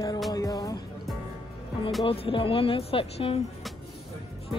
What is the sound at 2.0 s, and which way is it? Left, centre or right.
Speech, centre.